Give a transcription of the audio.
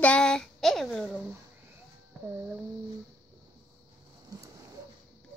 Dah. Belum. Belum.